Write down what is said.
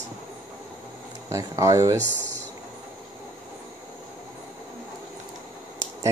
like iOS.